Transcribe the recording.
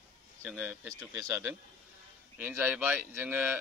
जोङो face two face जादों। बेनो जाहैबाय जोङो।